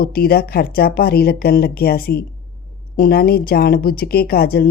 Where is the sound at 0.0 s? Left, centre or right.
Left.